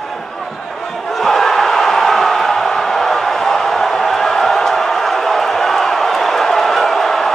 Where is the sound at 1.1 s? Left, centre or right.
Centre.